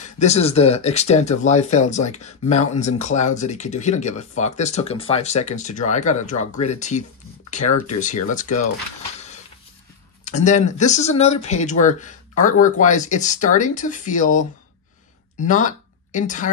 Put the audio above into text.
This is the extent of Liefeld's like mountains and clouds that he could do. He don't give a fuck. This took him 5 seconds to draw. I got to draw gritted teeth characters here. Let's go. And then this is another page where artwork-wise, it's starting to feel not entirely.